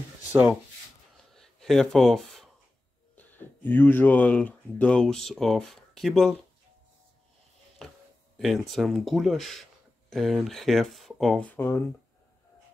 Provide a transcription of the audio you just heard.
So half of usual dose of kibble and some goulash and half of an